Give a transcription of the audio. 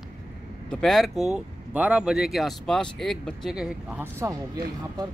दोपहर को 12 बजे के आसपास एक बच्चे का एक हादसा हो गया यहाँ पर।